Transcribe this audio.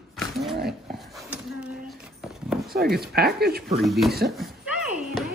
All right. Looks like it's packaged pretty decent.